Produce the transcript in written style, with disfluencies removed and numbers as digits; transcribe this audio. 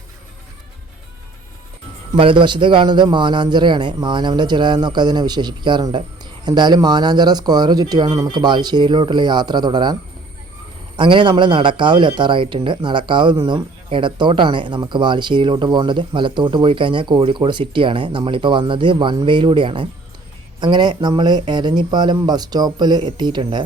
വലതുവശത്ത് കാണുന്നത് മാനാഞ്ചിറയാണ്. മാനവന്റെ ചിറ എന്നൊക്കെ അതിനെ വിശേഷിപ്പിക്കാറുണ്ട്. എന്തായാലും മാനാഞ്ചിറ സ്ക്വയർ ചുറ്റി വേണം നമുക്ക് ബാലുശ്ശേരിയിലോട്ടുള്ള യാത്ര തുടരാൻ. അങ്ങനെ നമ്മൾ നടക്കാവിലെത്താറായിട്ടുണ്ട്. നടക്കാവിൽ നിന്നും ഇടത്തോട്ടാണ് നമുക്ക് ബാലുശ്ശേരിയിലോട്ട് പോകേണ്ടത്. വലത്തോട്ട് പോയി കഴിഞ്ഞാൽ കോഴിക്കോട് സിറ്റിയാണ്. നമ്മളിപ്പോൾ വന്നത് വൺ വേയിലൂടെയാണ്. അങ്ങനെ നമ്മൾ എരഞ്ഞിപ്പാലം ബസ് സ്റ്റോപ്പിൽ എത്തിയിട്ടുണ്ട്.